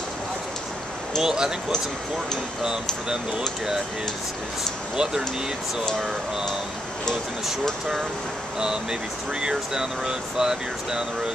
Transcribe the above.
Project? Well, I think what's important for them to look at is what their needs are, both in the short term, maybe 3 years down the road, 5 years down the road.